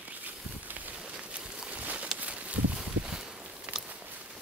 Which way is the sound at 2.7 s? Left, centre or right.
Centre.